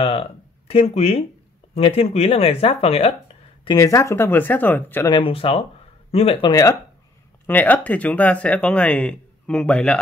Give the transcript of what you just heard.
Thiên Quý, ngày Thiên Quý là ngày Giáp và ngày Ất. Thì ngày Giáp chúng ta vừa xét rồi, chọn là ngày mùng 6. Như vậy còn ngày Ất. Ngày Ất thì chúng ta sẽ có ngày mùng 7 là.